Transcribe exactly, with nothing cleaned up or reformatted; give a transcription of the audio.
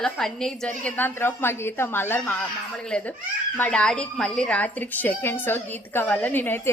Funny జరిగింది. దాని తర్వాత మా గీత మళ్ళీ మా- మామూలుగా లేదు. మా డాడీకి మళ్ళీ రాత్రికి సెకండ్స్ గీతక వల్ల నేనైతే.